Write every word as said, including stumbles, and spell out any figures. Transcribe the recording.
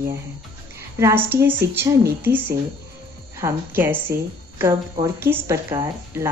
है। राष्ट्रीय शिक्षा नीति से हम कैसे, कब और किस प्रकार।